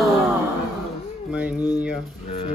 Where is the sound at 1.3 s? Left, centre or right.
Centre.